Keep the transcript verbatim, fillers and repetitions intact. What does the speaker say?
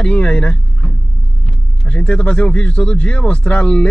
Aí, né? A gente tenta fazer um vídeo todo dia, mostrar.